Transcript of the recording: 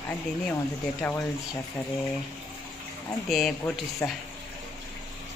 འདི་ནི་ང་ཚོ་དེ་ཊ་ཝལ་བཞག་ས་རེད། དེ་མགོ་དཀྲི་ས།